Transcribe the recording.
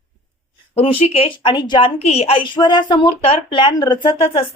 ऋषिकेश आणि जानकी ऐश्वर्यासमोर तर प्लॅन रचतच असतात.